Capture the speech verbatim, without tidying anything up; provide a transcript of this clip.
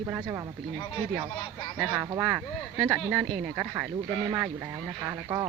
พระราชวังบางปะอินที่เดียวนะคะ เพราะว่าเนื่องจากที่นั่นเองเนี่ยก็ถ่ายรูปได้ไม่มากอยู่แล้วนะคะ แล้วก็